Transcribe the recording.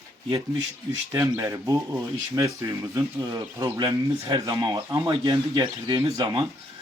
73'ten beri bu içme suyumuzun problemimiz her zaman var. Ama kendi getirdiğimiz zaman.